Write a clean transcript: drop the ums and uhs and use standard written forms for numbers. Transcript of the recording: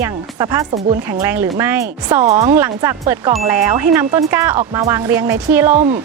ยง สภาพสมบูรณ์แข็งแรงหรือไม่ 2. หลังจากเปิดกล่องแล้วให้นำต้นกล้าออกมาวางเรียงในที่ร่ม